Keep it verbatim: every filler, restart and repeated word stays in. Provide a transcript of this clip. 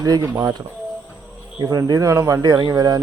ലേക്ക് മാറ്റണം. ഈ ഫ്രണ്ടിൽ നിന്ന് വേണം വണ്ടി ഇറങ്ങി വരാൻ.